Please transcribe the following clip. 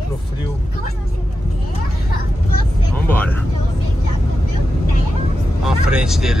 No frio. Vambora. Ó a frente dele.